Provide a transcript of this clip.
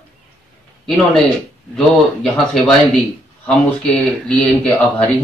इन्होंने जो यहाँ सेवाएं दी, हम उसके लिए इनके आभारी हैं।